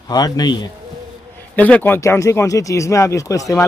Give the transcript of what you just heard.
Hard नहीं है। इसमें कौन सी कौन सी चीज़ में आप इसको इस्तेमाल